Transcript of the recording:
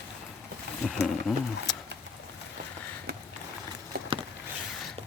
อื้อหือ